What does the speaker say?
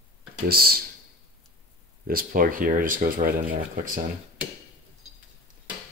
This plug here just goes right in there, clicks in.